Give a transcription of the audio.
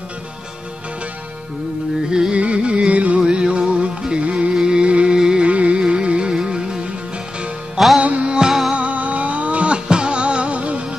Ama.